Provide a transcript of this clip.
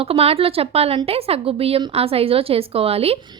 ఒక మాటలో చెప్పాలంటే సగ్గుబియ్యం ఆ సైజులో చేసుకోవాలి.